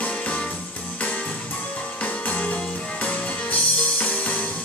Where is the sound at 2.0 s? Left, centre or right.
Left.